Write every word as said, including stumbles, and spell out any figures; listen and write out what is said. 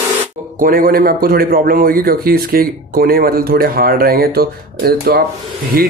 कोने कोने में आपको थोड़ी प्रॉब्लम होगी क्योंकि इसके कोने मतलब थोड़े हार्ड रहेंगे, तो तो आप हीट।